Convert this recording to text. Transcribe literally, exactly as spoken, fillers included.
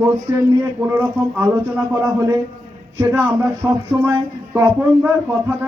Hostel নিয়ে কোনো রকম আলোচনা করা হলে সেটা আমরা সবসময় তপনদার কথাটা।